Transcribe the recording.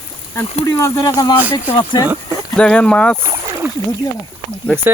পুঁটি মাছ ধরে একটা মাছ দেখতে পাচ্ছেন। দেখেন মাছ দেখছেন।